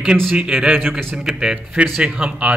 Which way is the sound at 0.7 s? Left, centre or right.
Right.